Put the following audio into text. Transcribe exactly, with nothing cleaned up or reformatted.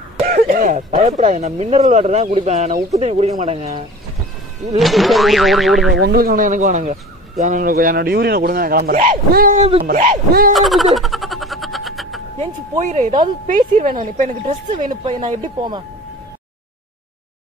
ஏங்க பயப்படாது, நான் மினரல் வாட்டர் தான் குடிப்பேன், நான் உப்பு தண்ணி குடிக்க மாட்டேங்க. இல்லை சரி விடுங்க விடுங்க விடுங்க, உங்களுக்கு வேணாம் எனக்கு வேணாங்க. என்னோட என்னோட யூரினை கொடுங்க, நான் கிளம்புறேன் கிளம்புறேன். ஏஞ்சி போயிரு, ஏதாவது பேசிடுவேன் நான். இப்ப எனக்கு ட்ரெஸ் வேணும், இப்ப நான் எப்படி போவேன்?